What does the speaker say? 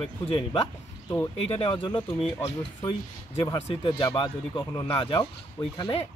খুঁজে নিবা। তো এইটা নেওয়ার জন্য তুমি অবশ্যই যে ভার্সিটিতে যাবা, যদি কখনো না যাও, ওইখানে।